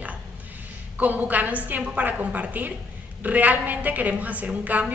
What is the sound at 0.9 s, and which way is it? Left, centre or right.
A woman's voice, right.